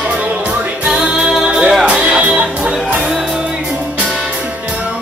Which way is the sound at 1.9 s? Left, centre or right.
Right.